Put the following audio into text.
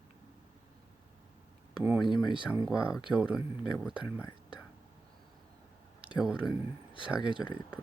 부모님의 상과 겨울은 매우 닮아있다. 겨울은 사계절의